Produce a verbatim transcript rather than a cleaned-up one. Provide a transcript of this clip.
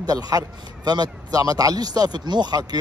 للحرق، فما ما تعليش سقف طموحك.